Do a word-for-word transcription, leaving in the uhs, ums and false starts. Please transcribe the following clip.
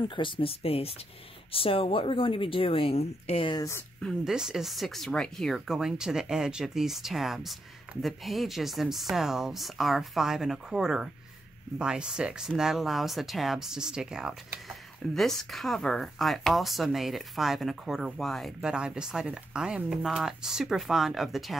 Christmas based. So what we're going to be doing is, this is six right here, going to the edge of these tabs. The pages themselves are five and a quarter by six, and that allows the tabs to stick out. This cover, I also made it five and a quarter wide, but I've decided I am not super fond of the tabs.